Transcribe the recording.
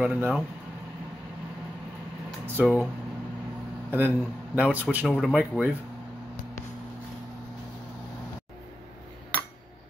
Running now. So, and then now it's switching over to microwave.